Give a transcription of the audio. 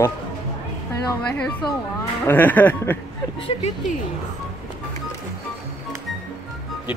I know, my hair's so long. You should get these. You